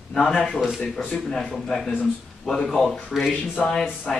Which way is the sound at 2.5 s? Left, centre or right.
Centre.